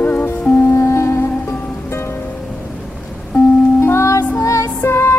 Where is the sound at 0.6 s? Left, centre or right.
Left.